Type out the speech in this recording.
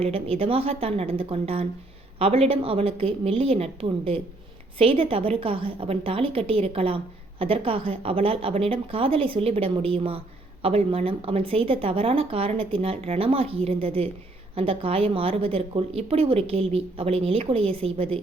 அவளிடம் இதமாகத்தான் நடந்து கொண்டான். அவளிடம் அவனுக்கு மெல்லிய நட்பு உண்டு. செய்த தவறுக்காக அவன் தாலி கட்டியிருக்கலாம். அதற்காக அவளால் அவனிடம் காதலை சொல்லிவிட முடியுமா? அவள் மனம் அவன் செய்த தவறான காரணத்தினால் ரணமாகி இருந்தது. அந்த காயம் ஆறுவதற்குள் இப்படி ஒரு கேள்வி அவளை நிலைகுலைய செய்வது.